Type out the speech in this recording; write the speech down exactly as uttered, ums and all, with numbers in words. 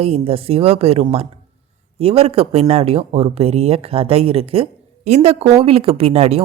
இந்த சிவபெருமான், இவருக்கு பின்னாடியும் ஒரு பெரிய கதை இருக்குது. இந்த கோவிலுக்கு பின்னாடியும்.